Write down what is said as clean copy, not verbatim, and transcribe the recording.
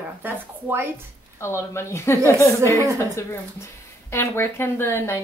That's quite a lot of money. Yes. Very expensive room. And where can the